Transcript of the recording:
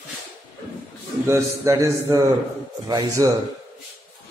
That is the riser.